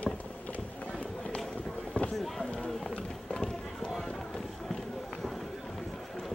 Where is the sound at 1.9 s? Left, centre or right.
Left.